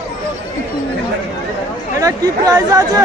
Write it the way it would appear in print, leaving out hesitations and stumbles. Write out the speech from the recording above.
এটা কি প্রাইস আছে?